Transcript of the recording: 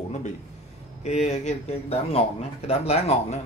Nó bị cái đám ngọn đó, cái đám lá ngọn đó.